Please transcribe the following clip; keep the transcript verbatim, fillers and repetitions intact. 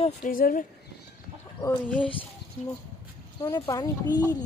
Freezer में। और ये उन्होंने पानी पी।